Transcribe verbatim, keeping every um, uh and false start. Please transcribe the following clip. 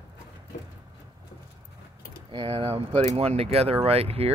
And I'm putting one together right here.